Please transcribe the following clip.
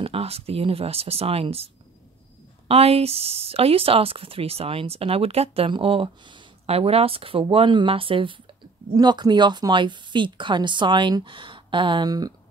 Ask the universe for signs. I used to ask for 3 signs and I would get them, or I would ask for one massive knock me off my feet kind of sign.